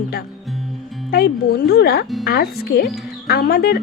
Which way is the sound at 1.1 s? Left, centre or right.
Left.